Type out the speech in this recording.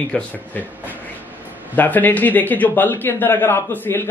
कर सकते। डेफिनेटली देखिए, जो बल्क के अंदर अगर आपको सेल।